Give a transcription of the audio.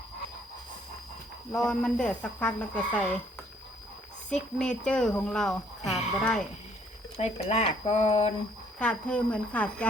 รอมันเดือดสักพักแล้วก็ใส่ signature ของเราขาดบ่ได้ ใส่ปลาร้าก่อน ขาดเธอเหมือนขาดใจ